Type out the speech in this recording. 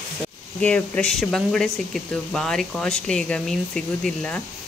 ಹಾಗೆ ಫ್ರೆಶ್ ಬಂಗುಡೆ ಸಿಕ್ಕಿತ್ತು. ಭಾರಿ ಕಾಸ್ಟ್ಲಿ, ಈಗ ಮೀನು ಸಿಗುವುದಿಲ್ಲ.